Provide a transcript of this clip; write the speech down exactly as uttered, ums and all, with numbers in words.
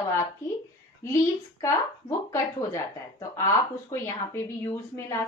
आपकी लीव्स का वो कट हो जाता है, तो आप उसको यहाँ पे भी यूज में ला।